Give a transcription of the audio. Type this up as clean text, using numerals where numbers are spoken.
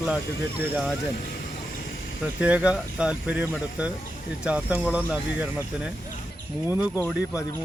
advocate Rajan പ്രത്യേക താല്പര്യമെടുത്ത് ഈ ചാത്തൻകുളം നവീകരണത്തിന് 3 കോടി 13